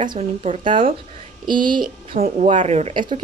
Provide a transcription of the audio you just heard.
Son importados y son Warrior. Esto